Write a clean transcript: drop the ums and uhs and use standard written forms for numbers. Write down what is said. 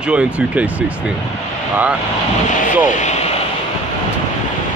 Enjoying 2K16. Alright, so.